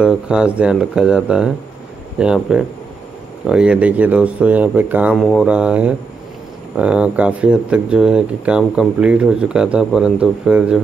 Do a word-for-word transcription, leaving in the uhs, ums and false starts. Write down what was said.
खास ध्यान रखा जाता है यहाँ पे। और ये देखिए दोस्तों, यहाँ पे काम हो रहा है। काफ़ी हद तक जो है कि काम कंप्लीट हो चुका था, परंतु फिर जो।